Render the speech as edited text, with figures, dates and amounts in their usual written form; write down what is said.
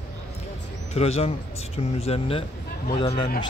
Trajan sütunun üzerine modellenmiş.